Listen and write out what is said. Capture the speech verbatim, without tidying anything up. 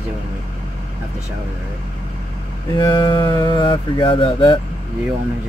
When we have to shower there, right? Yeah, I forgot about that. Do you want me to